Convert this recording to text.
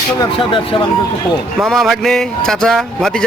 ব্যবসা বাণিজ্য তো কম। মামা, ভাগ্নে, চাচা, ভাতিজা।